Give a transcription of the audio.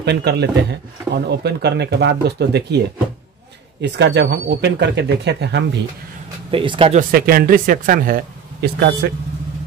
Open कर लेते हैं और ओपन करने के बाद दोस्तों देखिए, इसका जब हम ओपन करके देखे थे हम भी, तो इसका जो सेकेंडरी सेक्शन है इसका।